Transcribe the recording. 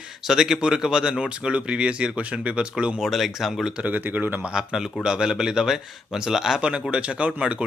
So ಅದಕ್ಕೆ ಪೂರಕವಾದ ನೋಟ್ಸ್ಗಳು, previous year question ಪೇಪರ್ಸ್ಗಳು, model ಎಕ್ಸಾಮ್ಗಳು, ತರಗತಿಗಳು ನಮ್ಮ ಆ್ಯಪ್ನಲ್ಲೂ ಕೂಡ ಅವೈಲೇಬಲ್ ಇದಾವೆ. ಒಂದ್ಸಲ ಆ್ಯಪನ್ನು ಕೂಡ ಚೆಕ್ಔಟ್ ಮಾಡ್ಕೊಳ್ಳಿ.